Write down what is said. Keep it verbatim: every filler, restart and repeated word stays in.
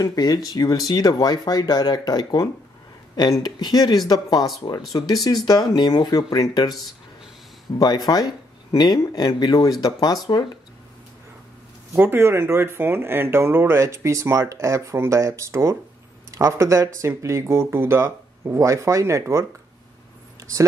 Page, you will see the Wi-Fi Direct icon, and here is the password. So this is the name of your printer's Wi-Fi name, and below is the password. Go to your Android phone and download H P Smart app from the App Store. After that, simply go to the Wi-Fi network. Select